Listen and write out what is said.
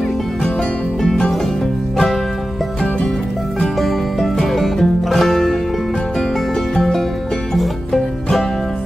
(no speech)